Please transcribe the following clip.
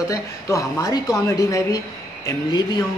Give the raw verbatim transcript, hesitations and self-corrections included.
होते हैं। तो हमारी कॉमेडी में भी इमली भी।